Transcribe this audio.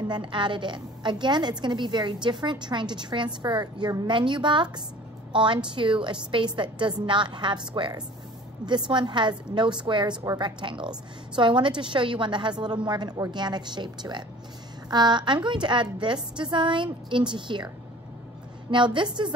And then add it in. Again, it's gonna be very different trying to transfer your menu box onto a space that does not have squares. This one has no squares or rectangles. So I wanted to show you one that has a little more of an organic shape to it. I'm going to add this design into here. Now this design